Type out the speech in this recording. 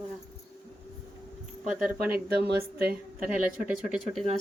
पदर पण एकदम मस्त आहे. तर ह्याला छोटे छोटे छोटे.